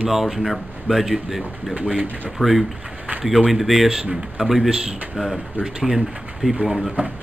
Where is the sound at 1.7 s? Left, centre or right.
Right.